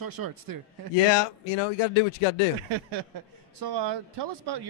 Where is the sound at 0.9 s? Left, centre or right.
Left.